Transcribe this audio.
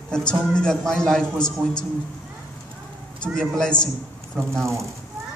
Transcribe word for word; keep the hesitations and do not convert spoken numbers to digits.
That told me that my life was going to, to be a blessing from now on.